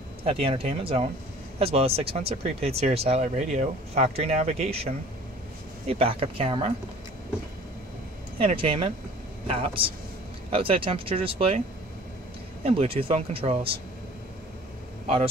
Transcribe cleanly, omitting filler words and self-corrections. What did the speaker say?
At the entertainment zone, as well as 6 months of prepaid Sirius satellite radio, factory navigation, a backup camera, entertainment, apps, outside temperature display, and Bluetooth phone controls. Auto